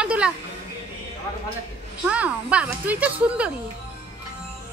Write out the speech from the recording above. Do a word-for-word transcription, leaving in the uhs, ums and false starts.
দুলা। হ্যাঁ বাবা, তুই তো সুন্দরী।